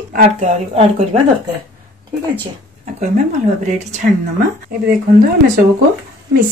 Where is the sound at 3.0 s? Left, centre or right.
Right.